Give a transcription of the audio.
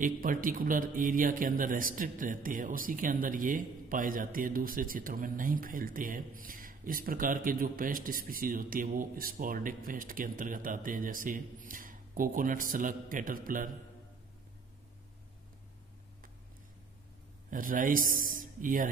एक particular area के अंदर रेस्ट्रिक्ट रहते हैं, उसी के अंदर ये पाए जाते हैं, दूसरे क्षेत्रों में नहीं फैलते हैं। इस प्रकार के जो पेस्ट स्पीसीज होती है वो स्पोरेडिक पेस्ट के अंतर्गत आते हैं, जैसे coconut slug caterpillar, rice ear।